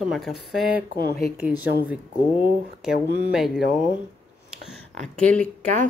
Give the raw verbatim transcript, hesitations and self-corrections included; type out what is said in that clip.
Tomar café com requeijão Vigor, que é o melhor. Aquele café.